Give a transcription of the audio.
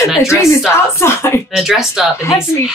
And they're dressed up outside. They're dressed up in these